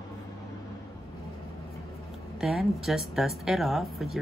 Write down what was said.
Then just dust it off with your